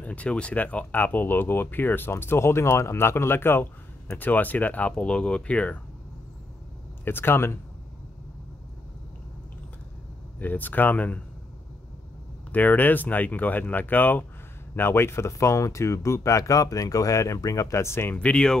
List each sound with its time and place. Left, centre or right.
0.0 s speech: left
7.1 s speech: left
10.4 s speech: left
12.5 s speech: left
18.1 s speech: centre